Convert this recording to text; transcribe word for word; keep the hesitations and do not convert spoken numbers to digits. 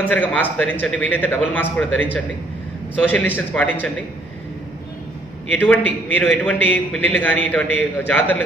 తప్పనిసరిగా మాస్క్ ధరించండి, వీలైతే డబుల్ మాస్క్ కూడా ధరించండి, సోషల్ డిస్టెన్స్ పాటించండి. ఎటువంటి మీరు ఎటువంటి పెళ్ళిళ్ళు కానీ ఇటువంటి జాతరలు.